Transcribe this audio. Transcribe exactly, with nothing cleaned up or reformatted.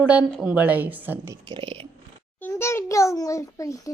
உங்களை சந்திக்கிறேன். இந்த வீடியோ உங்களுக்கு.